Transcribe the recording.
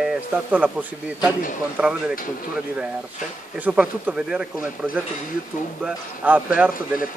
È stata la possibilità di incontrare delle culture diverse e soprattutto vedere come il progetto di YouTube ha aperto delle